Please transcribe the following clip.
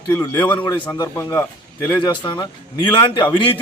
లేవని కూడా ఈ సందర్భంగా తెలియజేస్తానా. నీలాంటి అవినీతి.